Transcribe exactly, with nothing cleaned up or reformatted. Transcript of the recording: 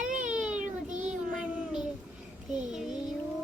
എഴുതി മണ്ണിൽ ദേവിയോ.